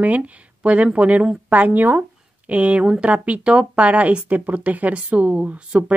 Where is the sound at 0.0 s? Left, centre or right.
Right.